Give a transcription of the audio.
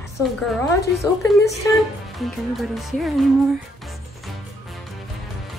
So garage is open this time. I don't think anybody's here anymore.